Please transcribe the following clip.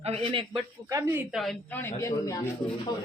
હવે એને એક બટકું કાઢી ત્રણે બેન.